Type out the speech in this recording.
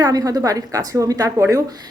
আমি হয়তো বাড়ির কাছেও আমি তারপরেও।